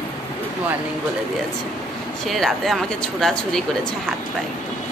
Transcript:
Good morning বলে দিয়েছে। সে রাতে আমাকে ছোড়াছুড়ি করেছে হাত পা একদম।